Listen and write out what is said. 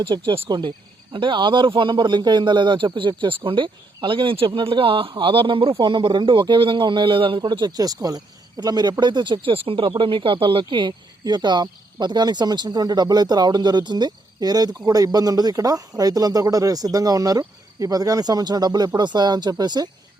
Check చేసుకోండి. అంటే Aadhaar phone number link అయిందా లేదా అని చెప్పి చెక్ చేసుకోండి. అలాగే నేను చెప్పినట్లుగా ఆధార్ number, phone number రెండు ఒకే విధంగా ఉన్నాయా లేదా అనేది కూడా చెక్ చేసుకోవాలి. ఇట్లా మీరు ఎప్పుడైతే చెక్ చేసుకుంటారో అప్పుడే మీ ఖాతాల్లోకి ఈ యొక్క పథకానికి సంబంధించినటువంటి డబ్బులు అయితే రావడం జరుగుతుంది. ఏ రైతుకు కూడా ఇబ్బంది ఉండదు. ఇక్కడ రైతులంతా కూడా సిద్ధంగా ఉన్నారు, ఈ పథకానికి సంబంధించిన డబ్బులు ఎప్పుడు వస్తాయా అని చెప్పేసి.